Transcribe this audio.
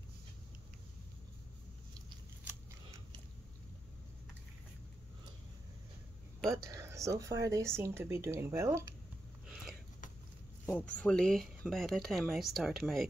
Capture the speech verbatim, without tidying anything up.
But so far they seem to be doing well. Hopefully by the time I start my